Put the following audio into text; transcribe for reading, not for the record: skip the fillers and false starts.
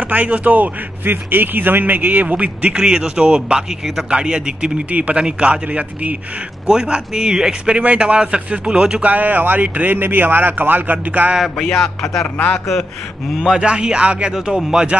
पाई दोस्तों, सिर्फ एक ही ज़मीन में गई है, वो भी दिख रही है दोस्तों। बाकी के तो गाड़ियाँ दिखती भी नहीं थी, पता नहीं कहाँ चली जाती थी। कोई बात नहीं, एक्सपेरिमेंट हमारा सक्सेसफुल हो चुका है। हमारी ट्रेन ने भी हमारा कमाल कर चुका है भैया, खतरनाक मज़ा ही आ गया दोस्तों, मज़ा।